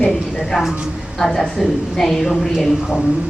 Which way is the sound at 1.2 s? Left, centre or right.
Centre.